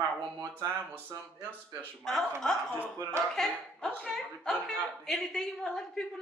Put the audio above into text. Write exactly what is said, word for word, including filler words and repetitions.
Out one more time or something else special might Oh, come out. I'm just putting it out Okay, there. okay, I'm just putting it okay. out there. Anything you want to let the people